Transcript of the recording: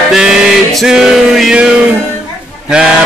Birthday to you.